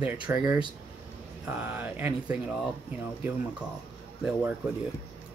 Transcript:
Their triggers, anything at all, you know, give them a call. They'll work with you.